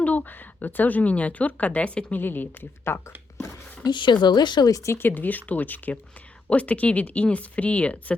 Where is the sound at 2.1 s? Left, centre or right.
Left.